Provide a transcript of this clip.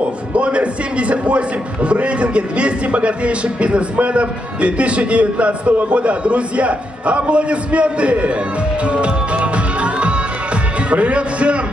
Номер 78 в рейтинге 200 богатейших бизнесменов 2019 года. Друзья, аплодисменты! Привет всем!